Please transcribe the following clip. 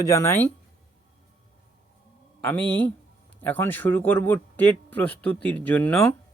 জানাই। আমি এখন শুরু করব টেট প্রস্তুতির জন্য।